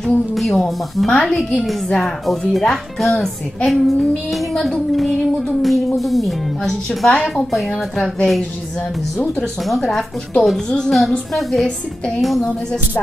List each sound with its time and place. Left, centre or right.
0.0 s a woman's voice: centre
7.1 s a woman's voice: centre
7.5 s a woman's voice: centre
9.7 s a woman's voice: centre